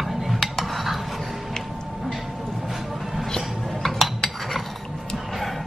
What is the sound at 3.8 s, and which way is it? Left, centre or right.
Cutlery, centre.